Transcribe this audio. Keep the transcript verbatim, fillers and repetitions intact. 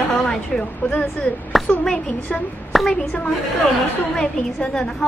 好到哪里去哦？我真的是素昧平生，素昧平生吗？对，我们素昧平生的。然后。